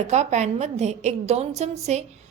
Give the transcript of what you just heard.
एका पॅनमध्ये 1-2 चमचे.